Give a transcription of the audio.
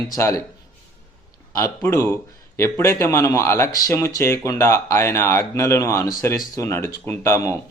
అప్పుడు ఎప్పుడైతే మనము అలక్ష్యము చేయకుండా ఆయన ఆజ్ఞలను అనుసరిస్తూ నడుచుకుంటామో.